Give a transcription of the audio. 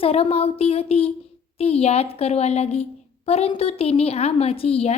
શરમ આવતી હતી. તે યાદ કરવા લાગી, પરંતુ તેને આ માછી યાદ.